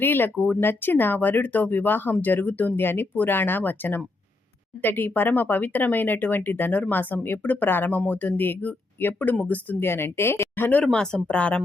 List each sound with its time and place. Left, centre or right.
0.0 s speech: left
9.8 s speech: left
10.9 s speech: centre